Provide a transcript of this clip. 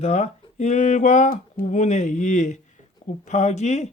1과 9분의 2 곱하기.